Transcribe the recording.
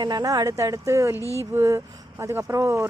என்னென்னா அடுத்தடுத்து லீவு, அதுக்கப்புறம்.